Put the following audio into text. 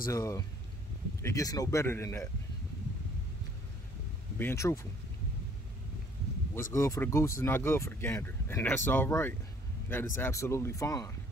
It gets no better than that. Being truthful. What's good for the goose is not good for the gander. And that's all right. That is absolutely fine.